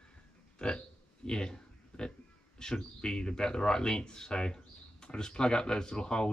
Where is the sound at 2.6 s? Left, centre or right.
Centre.